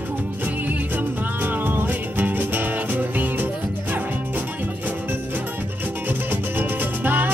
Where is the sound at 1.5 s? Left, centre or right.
Right.